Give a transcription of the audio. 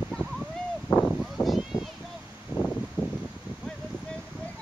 Wait, let's stay in the break.